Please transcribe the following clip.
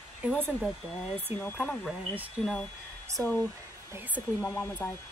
It wasn't the best, you know, kind of rushed, you know. So basically my mom was like,